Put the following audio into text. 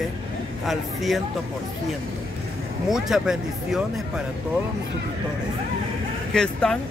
Al 100%. Muchas bendiciones para todos mis suscriptores que están.